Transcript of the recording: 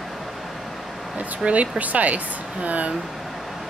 It's really precise.